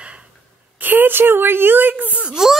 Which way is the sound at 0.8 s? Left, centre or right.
Right.